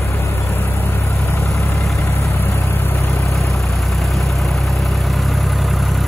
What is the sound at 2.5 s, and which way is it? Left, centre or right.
Vehicle, left.